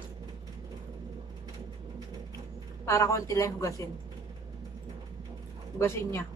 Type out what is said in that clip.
Para konti lang hugasin. Hugasin niya.